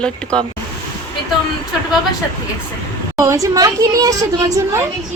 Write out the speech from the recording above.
একটু কম। প্রীতম ছোট বাবার সাথে গেছে। ওই যে মা কি নিয়ে আসছে তোমার জন্য?